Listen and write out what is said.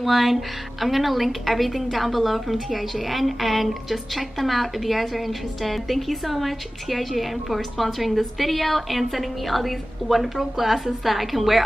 I'm gonna link everything down below from TIJN and just check them out if you guys are interested. Thank you so much, TIJN, for sponsoring this video and sending me all these wonderful glasses that I can wear.